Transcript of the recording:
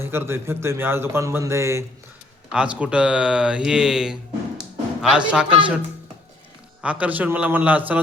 हे करतोय, फेकतोय मी. आज दुकान बंद आहे, आज कुठं हे, आज आकर्षण आकर्षण मला म्हणलं आज चला.